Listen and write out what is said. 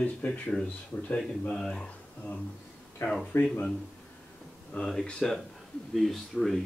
These pictures were taken by Carol Friedman, except these three.